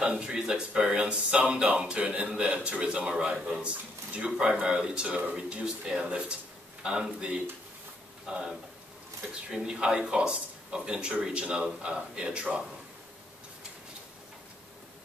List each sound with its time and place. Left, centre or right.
0.0 s speech: centre